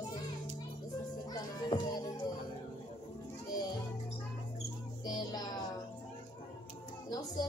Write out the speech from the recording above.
Necesitan hacer de la, no sé.